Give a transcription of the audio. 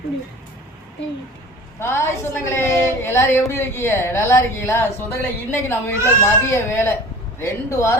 Hi சொந்தங்களே, எல்லாரும் எப்படி இருக்கீங்க? நல்லா இருக்கீங்களா? சொந்தங்களே, இன்னைக்கு நம்ம வீட்டில் மதிய வேலை 2 வாரம்.